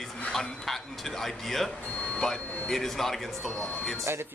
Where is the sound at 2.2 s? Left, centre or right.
Centre.